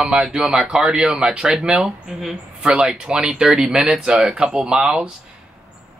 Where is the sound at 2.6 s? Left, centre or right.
Centre.